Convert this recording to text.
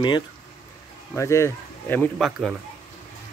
Mas é muito bacana.